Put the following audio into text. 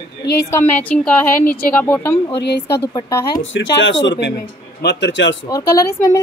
ये इसका मैचिंग का है, नीचे का बॉटम, और ये इसका दुपट्टा है। और सिर्फ 400 रुपए में, मात्र 400। और कलर इसमें मिल।